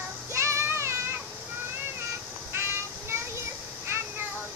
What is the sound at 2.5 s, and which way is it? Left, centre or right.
Child singing, right.